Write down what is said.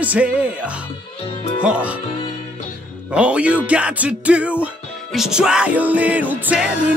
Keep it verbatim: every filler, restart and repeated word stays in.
Here. Huh. All you got to do is try a little tenderness.